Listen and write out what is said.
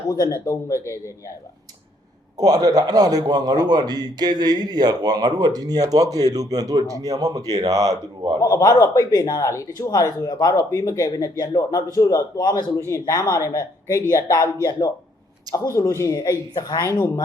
193ပဲကယ်ဆယ်နေရတယ်ဗျ။ ကွာအဲ့ဒါလေကွာငါတို့ကဒီကယ်ဆယ်ရေးတွေကကွာငါတို့ကဒီနေရာသွားကယ်လို့ပြောရင်သူကဒီနေရာမှမကယ်တာသူတို့က ဟောအဘတို့ကပိတ်ပင်ထားတာလေ။တချို့ဟာတွေဆိုရင်အဘတို့ကပေးမကယ်ဘဲနဲ့ပြန်လွှတ်နောက်တချို့တော့သွားမယ်ဆိုလို့ရှိရင်လမ်းမှာတင်ပဲဂိတ်တွေကတားပြီးပြန်လွှတ်အခုဆိုလို့ရှိရင်အဲ့စစ်ကိုင်းတို့။